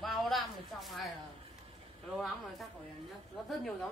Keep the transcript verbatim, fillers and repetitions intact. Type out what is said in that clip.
Bao đam ở trong này là lâu lắm rồi chắc rồi nhá. Nó rất nhiều.